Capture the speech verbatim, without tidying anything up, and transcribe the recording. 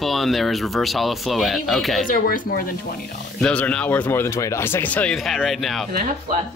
And there is Reverse Holo Floette. Okay. Anyway, Those are worth more than twenty dollars. Those are not worth more than twenty dollars. I can tell you that right now. Can I have Fluffy?